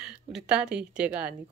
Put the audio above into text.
우리 딸이, 제가 아니고.